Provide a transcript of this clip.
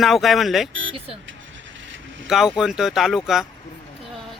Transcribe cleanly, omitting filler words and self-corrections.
नाव काय म्हणलंय? किसन. गाव कोणतं, तालुका?